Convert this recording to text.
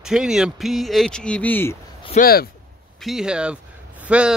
Titanium PHEV, FEV, PHEV, FEV.